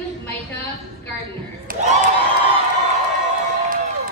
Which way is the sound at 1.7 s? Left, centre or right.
Right.